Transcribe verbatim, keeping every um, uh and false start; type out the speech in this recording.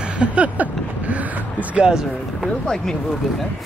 These guys are, they look like me a little bit, man.